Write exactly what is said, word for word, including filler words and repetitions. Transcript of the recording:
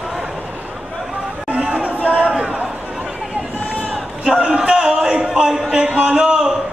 ये किधर से आया बे? जानते हो एक फाइट टेक वालों।